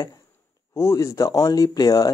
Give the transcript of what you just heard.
Who is the only player